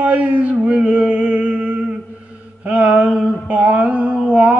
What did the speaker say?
Is withered and fallen.